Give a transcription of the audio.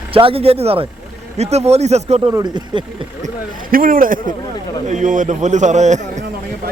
ചാക്കി കയറ്റി സാറേ, വിത്ത് പോലീസ് എസ്കോട്ടോടുകൂടി. ഇവിടെ. അയ്യോ എന്റെ പോലീസ് സാറേ.